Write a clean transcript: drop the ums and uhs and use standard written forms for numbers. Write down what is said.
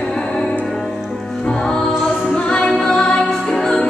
Calls my mind to.